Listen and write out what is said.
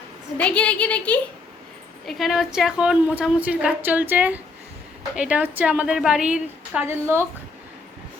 দেখি দেখি দেখি, এখানে হচ্ছে এখন মোছামুছির কাজ চলছে। এটা হচ্ছে আমাদের বাড়ির কাজের লোক।